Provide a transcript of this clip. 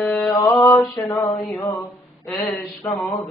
آشنایی و عشقمو.